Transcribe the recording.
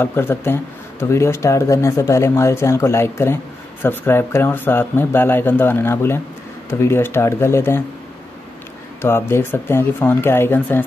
कर सकते हैं। तो वीडियो स्टार्ट करने से पहले हमारे चैनल को लाइक करें, सब्सक्राइब करें और साथ में बेल आइकन दबाना ना भूलें। तो वीडियो स्टार्ट कर लेते हैं। तो आप देख सकते हैं कि फ़ोन के आइकन्स हैं।